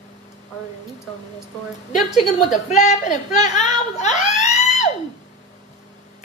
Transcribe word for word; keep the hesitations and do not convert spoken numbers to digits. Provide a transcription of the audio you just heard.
Oh, yeah, you told me that story. Them chickens went to flapping and flapping. I was, oh!